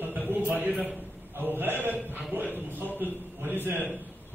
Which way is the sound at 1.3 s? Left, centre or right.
Right.